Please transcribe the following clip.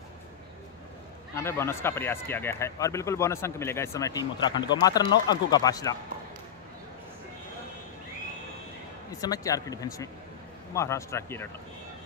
यहाँ पे बोनस का प्रयास किया गया है और बिल्कुल बोनस अंक मिलेगा इस समय टीम उत्तराखंड को। मात्र 9 अंकों का फासला इस समय 4 के डिफेंस में महाराष्ट्र की रेडर।